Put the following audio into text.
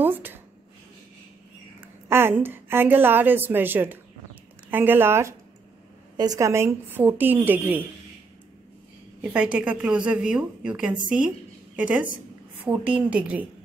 And angle R is measured. Angle R is coming 14 degree. If I take a closer view, you can see it is 14 degree.